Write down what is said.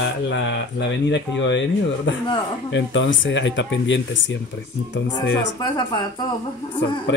La venida que yo he venido, ¿verdad? No. Entonces ahí está pendiente siempre. Entonces, sorpresa para todos. Sorpresa.